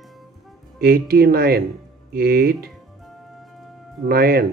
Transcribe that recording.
89, 8 9.